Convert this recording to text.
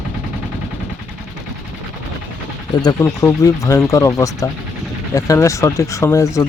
এ দেখুন খুবই ভয়ঙ্কর অবস্থা। এখানে সঠিক সময়ে যদি।